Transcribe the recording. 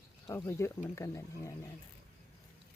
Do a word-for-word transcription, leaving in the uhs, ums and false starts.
เข้าไปเยอะเหมือนกันเนี่ยเนี่ยเนี่ย